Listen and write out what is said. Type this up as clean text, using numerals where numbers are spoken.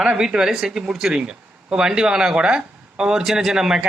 ஆனால் வீட்டு வேலையை செஞ்சு முடிச்சிருவீங்க. இப்போ வண்டி வாங்கினா கூட ஒரு சின்ன சின்ன.